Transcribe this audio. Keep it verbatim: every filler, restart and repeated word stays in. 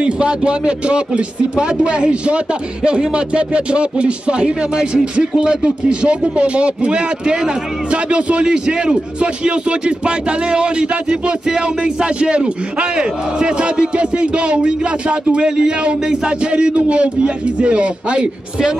Invado a metrópolis, se pá do R J, eu rimo até Petrópolis. Sua rima é mais ridícula do que jogo Monópolis. Não é Atenas, sabe, eu sou ligeiro. Só que eu sou de Esparta, Leônidas, e você é o mensageiro. Aê, cê sabe que é sem dó, o engraçado, ele é o mensageiro e não ouve R Z O. Aí, cê